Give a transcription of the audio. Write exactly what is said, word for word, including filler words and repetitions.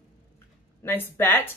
Nice bet.